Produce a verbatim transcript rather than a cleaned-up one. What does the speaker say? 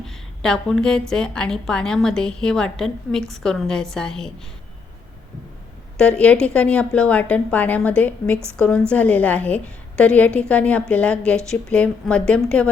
टाकून घ्यायचे आणि पाण्यामध्ये हे वाटण मिक्स करून घ्यायचं आहे. तर या ठिकाणी आपलं वाटण पाण्यामध्ये मिक्स करून झालेलं आहे. तर या ठिकाणी आपल्याला गॅसची फ्लेम मध्यम ठेवायची.